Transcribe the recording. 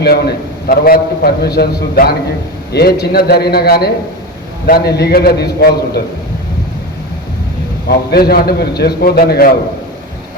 లేవని తర్వాతకి పర్మిషన్స్ దానికి ఏ చిన్న జరిగినా కానీ దాన్ని లీగల్గా తీసుకోవాల్సి ఉంటుంది. మా ఉద్దేశం అంటే మీరు చేసుకోవద్దని కాదు.